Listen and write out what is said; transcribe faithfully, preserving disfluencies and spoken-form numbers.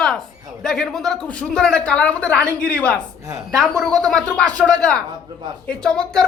দেখেন বন্ধুরা, খুব সুন্দর একটা কালারের মধ্যে রানিং গিরিবাস। হ্যাঁ। দাম পড়বে কত? মাত্র পাঁচশো টাকা। মাত্র পাঁচশো। এই চমৎকার।